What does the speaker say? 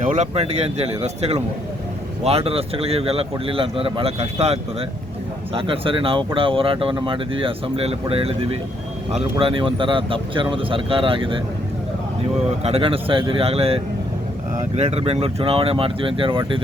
ಡೆವಲಪ್ಮೆಂಟ್ಗೆ ಅಂತೇಳಿ ರಸ್ತೆಗಳು, ವಾರ್ಡ್ ರಸ್ತೆಗಳಿಗೆ ಇವೆಲ್ಲ ಕೊಡಲಿಲ್ಲ ಅಂತಂದರೆ ಭಾಳ ಕಷ್ಟ ಆಗ್ತದೆ. ಸಾಕಷ್ಟು ಸರಿ ನಾವು ಕೂಡ ಹೋರಾಟವನ್ನು ಮಾಡಿದ್ದೀವಿ, ಅಸೆಂಬ್ಲಿಯಲ್ಲಿ ಕೂಡ ಹೇಳಿದ್ದೀವಿ. ಆದರೂ ಕೂಡ ನೀವು ಒಂಥರ ದಪ್ಪ ಚರ್ಮದ ಸರ್ಕಾರ ಆಗಿದೆ, ನೀವು ಕಡೆಗಣಿಸ್ತಾ ಇದ್ದೀರಿ. ಆಗಲೇ ಗ್ರೇಟರ್ ಬೆಂಗಳೂರು ಚುನಾವಣೆ ಮಾಡ್ತೀವಿ ಅಂತೇಳಿ ಹೊರಟಿದ್ದೀರಿ.